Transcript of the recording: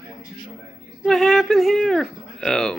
What happened here? Oh.